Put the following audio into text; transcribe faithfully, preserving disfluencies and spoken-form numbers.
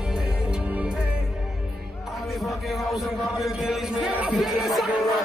I be fucking hoes and popping pillies, man. I feel like a rock.